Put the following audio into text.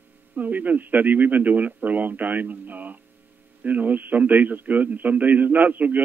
Well, we've been steady. We've been doing it for a long time, and you know, some days it's good and some days it's not so good.